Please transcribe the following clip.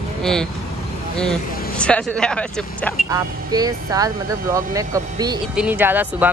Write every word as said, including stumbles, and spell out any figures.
हम्म हम्म चल रहा चुपचाप। आपके साथ मतलब ब्लॉग में कभी इतनी ज़्यादा सुबह।